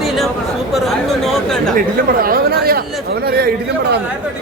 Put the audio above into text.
Super, ഒന്നും നോക്കണ്ട. ഇടിലും പടം അവനറിയാം, അവനറിയാം ഇടിലും പടമാണ്.